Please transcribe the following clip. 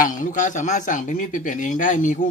ลูกค้าสามารถสั่งเป็นมีดไปเปลี่ยนเองได้มีคู่